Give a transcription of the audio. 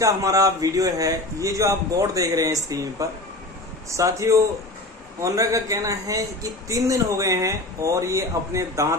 का हमारा वीडियो है, ये जो आप गौर देख रहे हैं स्क्रीन पर, साथियों ओनर का कहना है कि 3 दिन हो गए हैं और ये अपने दांत।